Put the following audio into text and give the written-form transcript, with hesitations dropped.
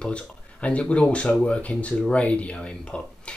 input, and it would also work into the radio input.